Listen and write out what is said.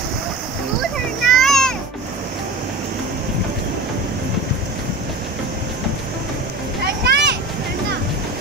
बहुत ठंडा है, ठंडा है, ठंडा।